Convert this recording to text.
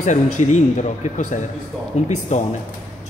Cos'era un cilindro? Che cos'era? Un pistone.